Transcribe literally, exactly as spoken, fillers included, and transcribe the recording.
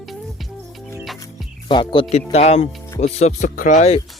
ฝากกดติดตาม กด Subscribe.